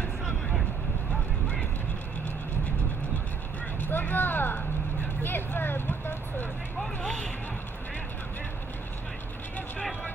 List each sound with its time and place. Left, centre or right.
0.2 s vehicle: centre
3.8 s vehicle: left
7.0 s vehicle: left